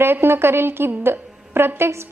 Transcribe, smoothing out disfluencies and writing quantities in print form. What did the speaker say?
प्रयत्न करेल की प्रत्येक.